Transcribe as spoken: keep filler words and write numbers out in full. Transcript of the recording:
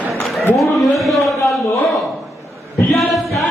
మూడు నియోజకవర్గాల్లో బీఆర్ఎస్.